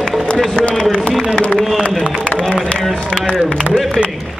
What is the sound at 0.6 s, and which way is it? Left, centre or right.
Run, left.